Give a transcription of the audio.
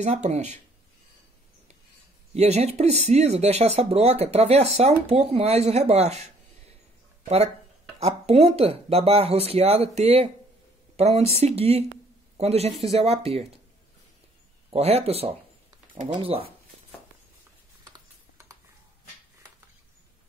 Na prancha. E a gente precisa deixar essa broca atravessar um pouco mais o rebaixo, para a ponta da barra rosqueada ter para onde seguir quando a gente fizer o aperto. Correto, pessoal? Então vamos lá.